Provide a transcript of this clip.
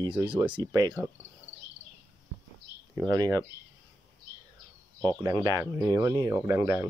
สวยๆสีเป๊ะครับ เห็นไหมครับนี่ครับ ออกด่างๆเห็นไหมว่านี่ออกด่างๆ